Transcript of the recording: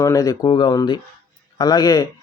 అనేది ఎక్కువగా ఉంది. అలాగే.